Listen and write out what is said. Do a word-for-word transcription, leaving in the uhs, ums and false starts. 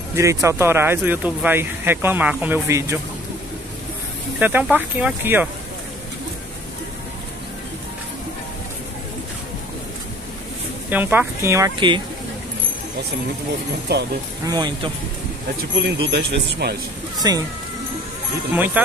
Direitos autorais, o YouTube vai reclamar com o meu vídeo. Tem até um parquinho aqui, ó. Tem um parquinho aqui. Nossa, é muito movimentado. Muito. É tipo o Lindu dez vezes mais. Sim. Eita, Muita.